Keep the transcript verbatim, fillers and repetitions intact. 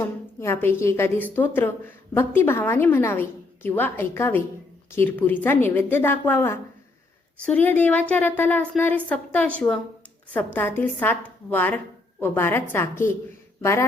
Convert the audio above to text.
यापैकी एखादे स्तोत्र भक्तिभावाने म्हणावे किंवा ऐकावे. खीरपुरीचा नैवेद्य दाखवावा. सूर्यदेवाच्या रथाला असणारे सप्त अश्व, सप्ताहातील सात वार व बारा चाके, बारा.